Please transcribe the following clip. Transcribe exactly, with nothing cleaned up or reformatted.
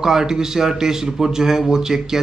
आपका R T P C R test report जो है वो चेक किया।